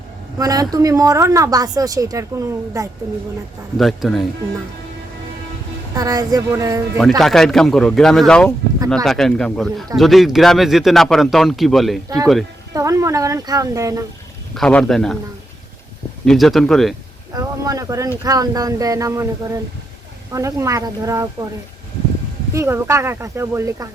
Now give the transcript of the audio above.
মনে হয় তুমি মরো না বাঁচো, সেইটার কোনো দায়িত্ব নিব না তারা। দায়িত্ব নেই। না, তারা যে বলে যে মানে টাকা ইনকাম করো, গ্রামে যাও না টাকা ইনকাম করো। যদি গ্রামে যেতে না পারেন তখন কি বলে, কি করে? তখন মনে করেন খাওয়ান দেয় না। খাবার দেয় না, না। নির্যাতন করে। ও মনে করেন খাওয়ান দাওয়ান দেয় না, মনে করেন অনেক মারা ধরাও করে। কি করবো, কাকার কাছেও বললি কাকা।